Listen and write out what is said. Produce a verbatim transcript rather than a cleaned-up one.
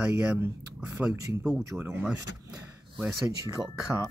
A, um, a floating ball joint almost, where essentially you've got cut.